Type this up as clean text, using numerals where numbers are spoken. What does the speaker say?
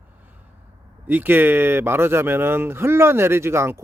이렇게 말하자면은 흘러내리지가 않고.